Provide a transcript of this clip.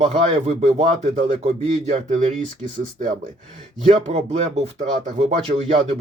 Допомагає вибивати далекобійні артилерійські системи. Є проблеми у втратах. Ви бачили, я не